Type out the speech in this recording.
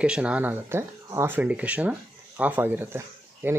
On ಆಗುತ್ತೆ, of indication of ಆಗಿರುತ್ತೆ. ಏನಕ್ಕೆ?